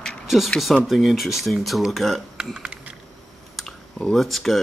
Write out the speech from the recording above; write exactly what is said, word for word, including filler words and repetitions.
Just for something interesting to look at. Let's go.